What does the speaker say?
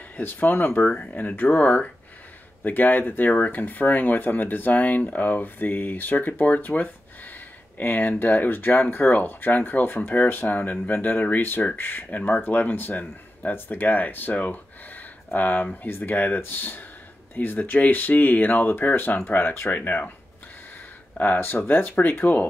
His phone number in a drawer, the guy that they were conferring with on the design of the circuit boards with, and it was John Curl. John Curl from Parasound and Vendetta Research and Mark Levinson. That's the guy. So he's the guy he's the JC in all the Parasound products right now. So that's pretty cool.